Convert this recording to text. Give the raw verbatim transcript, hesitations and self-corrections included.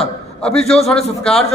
अभी जो साढ़े ستکار۔